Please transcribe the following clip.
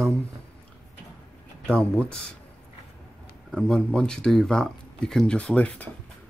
Downwards, and once you do that, you can just lift.